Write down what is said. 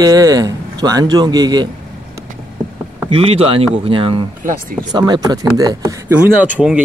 좀 안 좋은 게 이게 유리도 아니고 그냥 플라스틱이죠. 썬마이 플라스틱인데 우리나라 좋은 게.